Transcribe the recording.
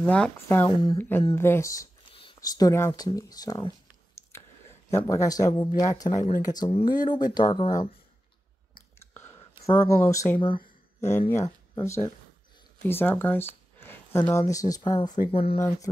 That fountain and this stood out to me. So, yep, like I said, we'll be back tonight when it gets a little bit darker out for a Glowsaber. And yeah, that's it. Peace out, guys. And this is Pyrofreak 193.